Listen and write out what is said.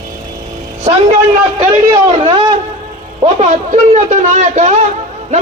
ಸಂಗಣ್ಣ ಕರಡಿ ಅವ್ರನ್ನ ಒಬ್ಬ ಅತ್ಯುನ್ನತ ನಾಯಕ.